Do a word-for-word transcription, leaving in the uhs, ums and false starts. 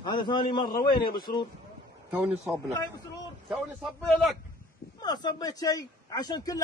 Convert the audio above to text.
هذا ثاني مرة. وين يا أبو سرور؟ توني صاب لك. يا أبو سرور توني صبي لك. ما صبيت شيء عشان كل.